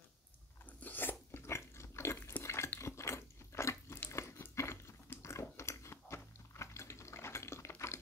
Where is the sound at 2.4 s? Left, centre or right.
Left.